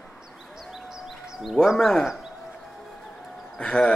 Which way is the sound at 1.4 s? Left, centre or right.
Centre.